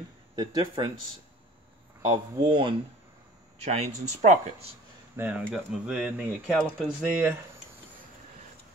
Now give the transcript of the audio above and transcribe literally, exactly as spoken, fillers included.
The difference of worn chains and sprockets. Now I've got my vernier calipers there.